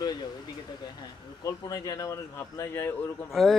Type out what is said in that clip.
হয়ে যাও এদিকে তাকায়, হ্যাঁ, কল্পনায় যায় না মানুষ, ভাবনায় যায় ওরকম।